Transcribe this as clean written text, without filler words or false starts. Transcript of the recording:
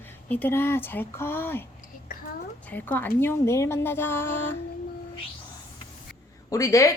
얘들아, 잘 커. 잘 커. 잘 커. 안녕. 내일 만나자. 우리 내일.